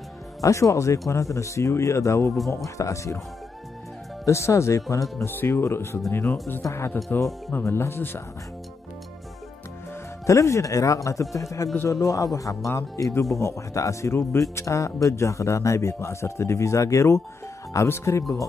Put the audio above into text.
ኣሽዋቕ ዘይኮነት ንስዩ የእዳዉ ብመቑሕ ተኣሲሩ፣ እሳ ዘይኮነት ንስዩ ርእሱ ድኒኑ ዝተሓተቶ ምምላስ ዝሰኣነ። ቴሌቭዥን ዒራቅ ነቲ ብትሕቲ ሕጊ ዘሎ ኣቡ ሓማም ኢዱ ብመቑሕ ተኣሲሩ ብጫ በጃ ክዳን ናይ ቤት ማእሰርቲ ዲቪዛ ገይሩ ኣብ ስክሪን።